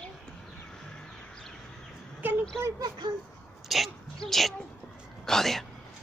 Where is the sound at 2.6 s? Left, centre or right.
Right.